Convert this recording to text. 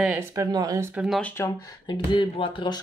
Z pewnością, gdy była troszkę.